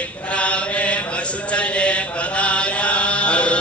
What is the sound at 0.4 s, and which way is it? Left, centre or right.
Chant, left.